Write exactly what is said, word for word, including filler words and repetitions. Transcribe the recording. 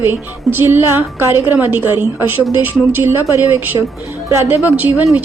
जिल्हा कार्यक्रम अधिकारी, अशोक देशमुख, जिल्हा पर्यवेक्षक, प्राध्यापक जीवन.